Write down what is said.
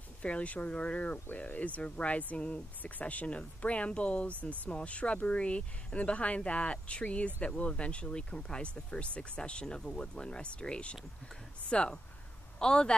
Fairly short order is a rising succession of brambles and small shrubbery, and then behind that, trees that will eventually comprise the first succession of a woodland restoration. Okay. So, all of that.